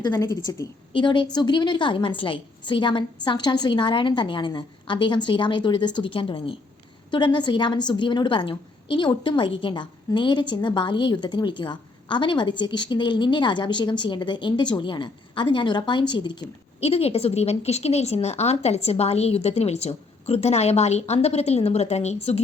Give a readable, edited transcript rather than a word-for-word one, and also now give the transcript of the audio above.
തന്നെ തിരിച്ചെത്തി. ഇതോടെ സുഗ്രീവന് ഒരു കാര്യം മനസ്സിലായി, ശ്രീരാമൻ സാക്ഷാൽ ശ്രീനാരായണൻ തന്നെയാണെന്ന്. അദ്ദേഹം ശ്രീരാമനെ തൊഴുത് സ്തുതിക്കാൻ തുടങ്ങി. തുടർന്ന് ശ്രീരാമൻ സുഗ്രീവനോട് പറഞ്ഞു, ഇനി ഒട്ടും വൈകിക്കേണ്ട, നേരെ ചെന്ന് ബാലിയെ യുദ്ധത്തിന് വിളിക്കുക. അവനെ വധിച്ച് കിഷ്കിന്ധയിൽ നിന്നെ രാജാഭിഷേകം ചെയ്യേണ്ടത് എന്റെ ജോലിയാണ്. അത് ഞാൻ ഉറപ്പായും ചെയ്തിരിക്കും. ഇതുകേട്ട് സുഗ്രീവൻ കിഷ്കിന്ധയിൽ ചെന്ന് ആർത്തലച്ച് ബാലിയെ യുദ്ധത്തിന് വിളിച്ചു. ക്രുദ്ധനായ ബാലി അന്തപുരത്തിൽ നിന്നും പുറത്തിറങ്ങി.